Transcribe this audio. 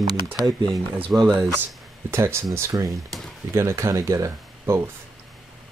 Me typing as well as the text on the screen. You're going to kind of get a both.